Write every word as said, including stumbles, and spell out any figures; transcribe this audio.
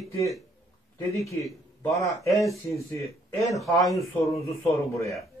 Gitti, dedi ki bana en sinsi, en hain sorunuzu sorun buraya.